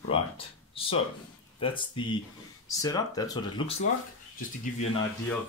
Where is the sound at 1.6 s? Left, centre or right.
Centre.